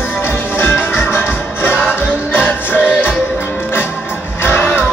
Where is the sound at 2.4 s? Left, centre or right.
Left.